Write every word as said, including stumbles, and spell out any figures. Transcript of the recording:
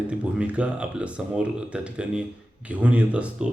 ती भूमिका आपल्यासमोर त्या ठिकाणी घेऊन येत असतो.